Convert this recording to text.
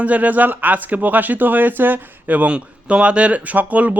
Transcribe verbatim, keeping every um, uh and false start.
Result আজকে প্রকাশিত হয়েছে এবং তোমাদের সকল।